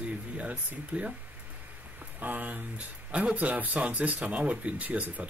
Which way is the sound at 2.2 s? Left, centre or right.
Right.